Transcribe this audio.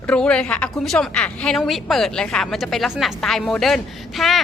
รู้เลยค่ะอ่ะคุณผู้ชมอ่ะให้น้องวิเปิดเลยค่ะ มันจะเป็นลักษณะสไตล์โมเดิร์นถ้า